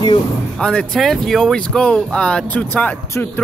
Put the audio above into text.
On the 10th, you always go 2, 3.